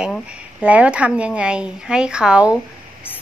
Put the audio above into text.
ง แล้วทำยังไงให้เขา